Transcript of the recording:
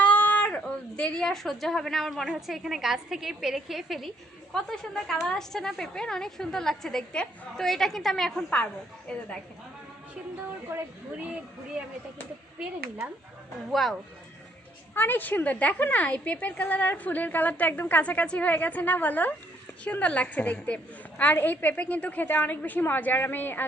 আর দেরি আর সহ্য হবে না, আমার মনে হচ্ছে এখানে গাছ থেকেই পেরে খেয়ে ফেলি। কত সুন্দর কালার আসছে না পেঁপের, অনেক সুন্দর লাগছে দেখতে। তো এটা কিন্তু আমি এখন পারবো, এই যে দেখেন সুন্দর করে ঘুরিয়ে ঘুরিয়ে আমি এটা কিন্তু পেরে নিলাম। ওয়াও, অনেক সুন্দর। দেখো না এই পেঁপের কালার আর ফুলের কালারটা একদম কাছাকাছি হয়ে গেছে না বলো? সুন্দর লাগছে দেখতে। আর এই পেঁপে কিন্তু খেতে অনেক বেশি মজার। আমি